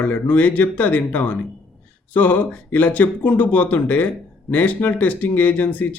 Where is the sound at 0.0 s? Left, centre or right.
Left.